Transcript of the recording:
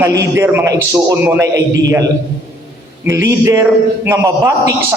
Nga leader, mga igsuon, mao nay ideal. Leader nga mabati sa